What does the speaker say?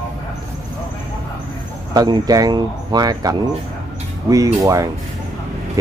Tân trang hoa cảnh huy hoàng.